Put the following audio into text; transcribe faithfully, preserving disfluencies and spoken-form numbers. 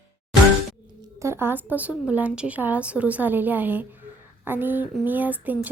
तर आजपासून मुलांची शाळा सुरू झालेली आहे आणि मी आज त्यांच्या.